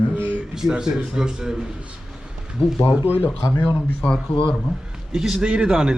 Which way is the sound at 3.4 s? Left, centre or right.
Left.